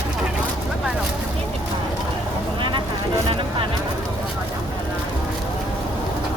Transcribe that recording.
ไม่ไปหรอก 20 บาทขอบคุณมากนะคะโดนัทน้ำตาลนะคะ